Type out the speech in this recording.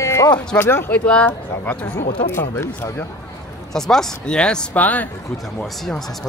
Oh, tu vas bien? Oui, toi? Ça va toujours au top, hein. Bah oui, ça va bien. Ça se passe? Yes, super. Écoute, à moi aussi, hein, ça se passe.